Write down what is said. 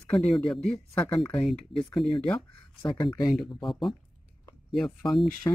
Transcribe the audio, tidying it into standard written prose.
Discontinuity of the second kind. Discontinuity of second kind. இப்போ பார்ப்போம். A function.